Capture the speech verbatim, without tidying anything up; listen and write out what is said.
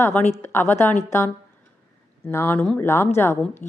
அவதானித்தான். நானும் லாம்ஜாவும்.